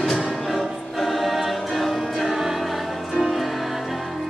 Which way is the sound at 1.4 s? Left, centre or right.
Centre.